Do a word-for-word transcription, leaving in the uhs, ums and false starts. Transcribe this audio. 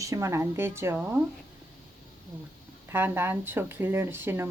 주시면 안 되죠. 다 난초 기르시는.